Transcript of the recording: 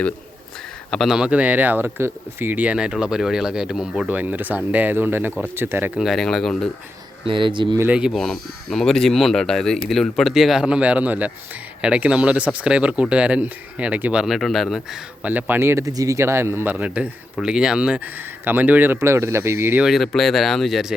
അപ്പം നമുക്ക് നേരെ അവർക്ക് ഫീഡ് ചെയ്യാനായിട്ടുള്ള പരിപാടികളൊക്കെ ആയിട്ട് മുമ്പോട്ട് പോകാം. ഇന്നൊരു സൺഡേ ആയതുകൊണ്ട് തന്നെ കുറച്ച് തിരക്കും കാര്യങ്ങളൊക്കെ ഉണ്ട്. നേരെ ജിമ്മിലേക്ക് പോകണം. നമുക്കൊരു ജിമ്മുണ്ട് കേട്ടോ. ഇത് ഇതിൽ ഉൾപ്പെടുത്തിയ കാരണം വേറൊന്നുമല്ല, ഇടയ്ക്ക് നമ്മളൊരു സബ്സ്ക്രൈബർ കൂട്ടുകാരൻ ഇടയ്ക്ക് പറഞ്ഞിട്ടുണ്ടായിരുന്നു, വല്ല പണിയെടുത്ത് ജീവിക്കടാ എന്നും പറഞ്ഞിട്ട്. പുള്ളിക്ക് ഞാൻ അന്ന് കമൻറ്റ് വഴി റിപ്ലൈ കൊടുത്തില്ല. അപ്പോൾ ഈ വീഡിയോ വഴി റിപ്ലൈ തരാമെന്ന് വിചാരിച്ചു.